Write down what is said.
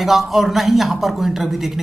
और न ही यहाँ पर कोई इंटरव्यू देखने।